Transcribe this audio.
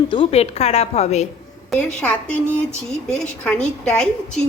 কিন্তু পেট খারাপ হবে। এর সাথে নিয়েছি বেশ খানিকটাই।